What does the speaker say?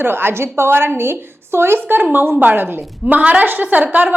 अजित पवारांनी सोयीस्कर मौन बाळगले. महाराष्ट्र सरकार.